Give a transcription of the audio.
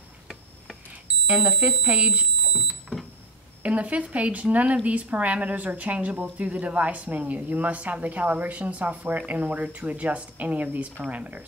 In the fifth page, none of these parameters are changeable through the device menu. You must have the calibration software in order to adjust any of these parameters.